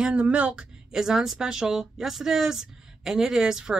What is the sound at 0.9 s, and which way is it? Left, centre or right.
Speech, centre.